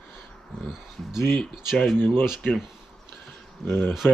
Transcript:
2 чайні ложки.